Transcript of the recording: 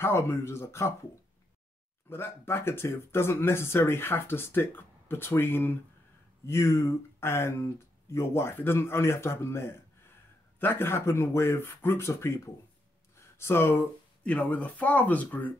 Power moves as a couple. But that baccative doesn't necessarily have to stick between you and your wife. It doesn't only have to happen there. That could happen with groups of people. So, you know, with a father's group,